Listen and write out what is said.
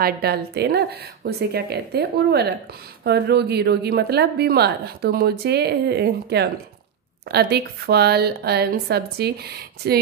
डालते हैं ना, उसे क्या कहते हैं? उर्वरक। और रोगी, रोगी मतलब बीमार। तो मुझे क्या अधिक फल अन्न सब्जी।